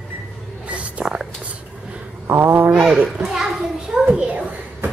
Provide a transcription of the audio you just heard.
Start. Alrighty. I can show you.